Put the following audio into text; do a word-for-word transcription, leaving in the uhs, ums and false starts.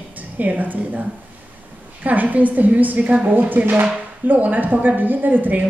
Hela tiden. Kanske finns det hus vi kan gå till och låna ett par gardiner i tre.